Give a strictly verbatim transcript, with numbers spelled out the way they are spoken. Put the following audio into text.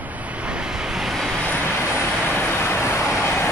(no speech)